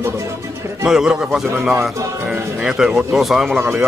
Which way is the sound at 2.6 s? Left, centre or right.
Centre.